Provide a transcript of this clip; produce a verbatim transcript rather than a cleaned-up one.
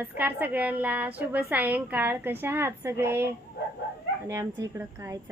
नमस्कार सगळ्यांना, शुभ सायंकाळ. कशा आहात सगळे? आणि आमच्या इकडं काय.